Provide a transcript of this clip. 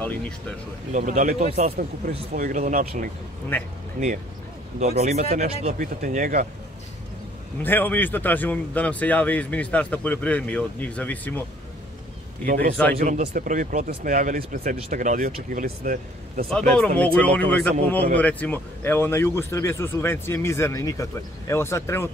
Ali ništa još uvek. Dobro, da li je tom sastanku prisustvovao i gradonačelnik? Ne. Nije. Dobro, ali imate nešto da pitate njega? Nemamo mi ništa, tražimo da nam se jave iz Ministarstva poljoprivrede, mi od njih zavisimo. I da Dobro, s obzirom da ste prvi protest najavili ispred sedišta grada i očekivali ste da se Pa dobro, mogu i oni uvek da pomognu, recimo, evo na jugu Srbije su subvencije mizerne i nikakve. Evo sad trenutno